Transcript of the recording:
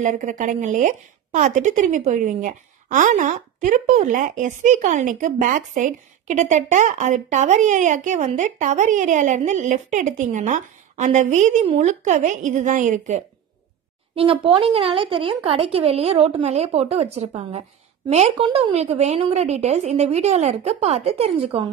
இருக்கிற கடைங்களையே பார்த்துட்டு திரும்பி போயிடுவீங்க. ஆனால் திருப்பூரில் எஸ்வி காலனிக்கு பேக் சைடு கிட்டத்தட்ட அது டவர் ஏரியாக்கே வந்து டவர் ஏரியாவிலேருந்து லெஃப்ட் எடுத்தீங்கன்னா அந்த வீதி முழுக்கவே இதுதான் இருக்குது. நீங்கள் போனீங்கனாலே தெரியும், கடைக்கு வெளியே ரோட்டு மேலேயே போட்டு வச்சுருப்பாங்க. மேற்கொண்டு உங்களுக்கு வேணுங்கிற டீட்டெயில்ஸ் இந்த வீடியோவில் இருக்குது, பார்த்து தெரிஞ்சுக்கோங்க.